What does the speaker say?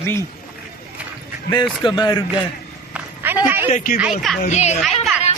मैं उसको मारूंगा. आणि guys, कुत्ते की मौत ऐका मारूंगा. ऐका.